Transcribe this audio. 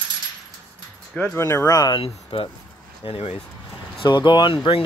It's good when they run, but anyways. So we'll go on and bring